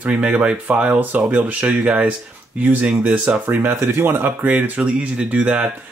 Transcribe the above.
Megabyte file, so I'll be able to show you guys using this free method. If you want to upgrade, it's really easy to do that.